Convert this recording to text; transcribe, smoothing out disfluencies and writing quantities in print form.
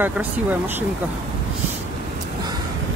Красивая машинка.